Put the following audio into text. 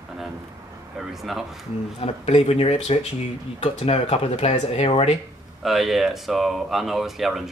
And then here he is now. And I believe when you were at Ipswich, you got to know a couple of the players that are here already. Yeah, so I know obviously Aaron.